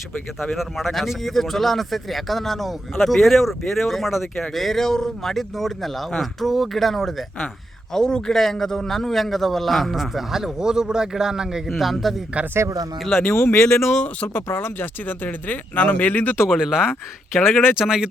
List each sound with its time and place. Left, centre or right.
0.5 s a man's voice: centre
11.7 s a man's voice: centre
13.1 s speech: left
13.9 s speech: left
14.5 s speech: left
16.6 s speech: centre
17.5 s speech: left
17.7 s speech: centre